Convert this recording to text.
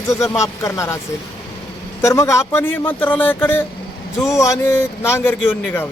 जर माफ करणार असेल तर मग आपणही मंत्रालयाकडे जू आणि नांगर घेऊन निघावे.